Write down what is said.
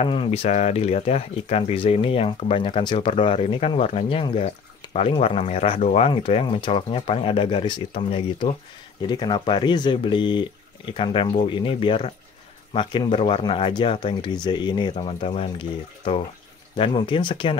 Bisa dilihat ya, ikan Rize ini yang kebanyakan silver dollar ini kan warnanya nggak, paling warna merah doang gitu ya, yang mencoloknya paling ada garis hitamnya gitu. Jadi kenapa Rize beli ikan rainbow ini biar makin berwarna aja tank Rize ini teman-teman gitu. Dan mungkin sekian.